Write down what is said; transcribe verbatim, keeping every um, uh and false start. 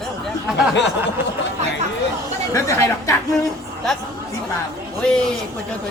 แล้วจะให้ดอกกักหนึง จัก สิบบาท โอ้ยก๋วยเตี๋ยว